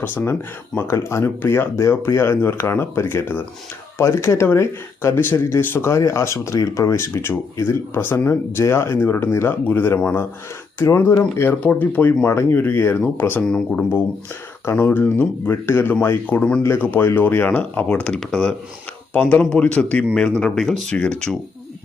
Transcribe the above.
പ്രസന്നൻ, മക്കൾ അനുപ്രിയ, ദേവപ്രിയ എന്നിവർക്കാണ് പരിക്കേറ്റത്. പരിക്കേറ്റവരെ കല്ലിശ്ശേരിയിലെ സ്വകാര്യ ആശുപത്രിയിൽ പ്രവേശിപ്പിച്ചു. ഇതിൽ പ്രസന്നൻ, ജയ എന്നിവരുടെ നില ഗുരുതരമാണ്. തിരുവനന്തപുരം എയർപോർട്ടിൽ പോയി മടങ്ങി വരികയായിരുന്നു പ്രസന്നനും കുടുംബവും. കണ്ണൂരിൽ നിന്നും വെട്ടുകല്ലുമായി കൊടുമണ്ണിലേക്ക് പോയ ലോറിയാണ് അപകടത്തിൽപ്പെട്ടത്. പന്തളം പോലീസ് എത്തി മേൽനടപടികൾ സ്വീകരിച്ചു.